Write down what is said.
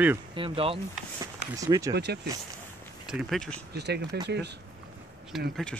You? Hey, I'm Dalton. Nice to meet you. What you up to? Taking pictures. Just taking pictures? Just taking pictures.